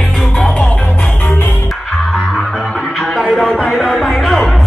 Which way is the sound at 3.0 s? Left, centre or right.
Centre.